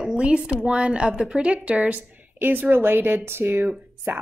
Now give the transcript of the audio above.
At least one of the predictors is related to salary.